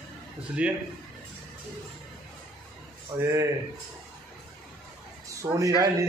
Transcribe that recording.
इसलिए। और ये सो नहीं रहा है, नींद।